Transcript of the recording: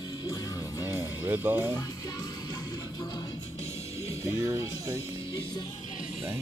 Oh man, red eye, deer steak. Dang.